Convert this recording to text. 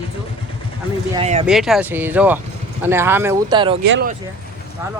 અમે બે અહીંયા બેઠા છીએ જો, અને સામે ઉતારો ગેલો છે. હાલો.